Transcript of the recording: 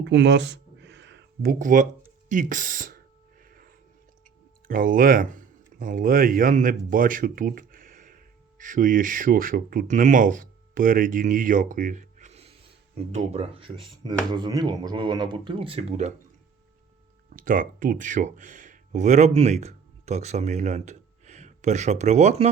Тут у нас буква X. Але я не бачу тут, що є що, щоб тут нема впереді ніякої. Добре, щось незрозуміло, можливо, на бутилці буде. Так, тут що? Виробник. Так, самі гляньте. Перша приватна.